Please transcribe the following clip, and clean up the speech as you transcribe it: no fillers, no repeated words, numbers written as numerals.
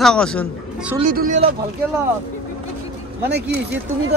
কচোন, চুলি তুলি অলপ ভালকে ল। মানে কি হৈছে, তুমি।